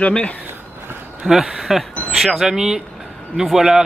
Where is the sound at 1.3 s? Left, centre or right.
Centre.